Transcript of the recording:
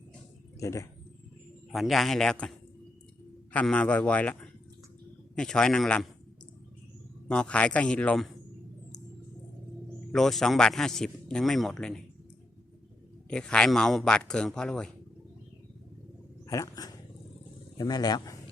เดี๋ยวถอนหญ้าให้แล้วก่อน ทำมาบ่อยๆแล้ว ไม่ช้อยนางลำ หมอขายก็หินลม โล2.50 บาทยังไม่หมดเลยนี่ เดี๋ยวขายเหมาบาทเกิงพอแล้วเว้ย ไปละ เดี๋ยวแม่แล้ว